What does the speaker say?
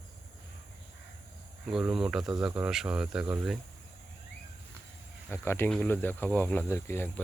গরু মোটা তাজা করার সহায়তা করবে। আর কাটিংগুলো দেখাবো আপনাদেরকে একবার।